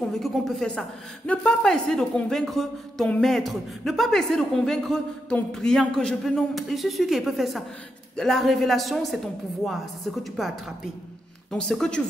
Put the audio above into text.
Convaincu qu'on peut faire ça. Ne pas essayer de convaincre ton maître. Ne pas essayer de convaincre ton client que je peux. Non, je suis sûr qu'il peut faire ça. La révélation, c'est ton pouvoir. C'est ce que tu peux attraper. Donc, ce que tu